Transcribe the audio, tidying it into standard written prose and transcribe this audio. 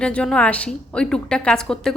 জন্য আসি, ওই টুকটাক কাজ করতে।